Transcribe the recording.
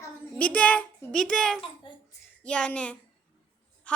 Bir de yani.